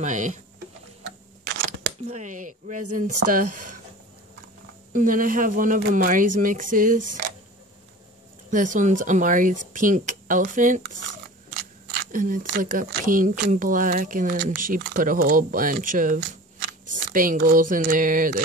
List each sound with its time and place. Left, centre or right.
0.0 s speech: right
2.0 s speech: right
3.4 s speech: right
4.9 s speech: right
8.5 s speech: right
11.9 s speech: right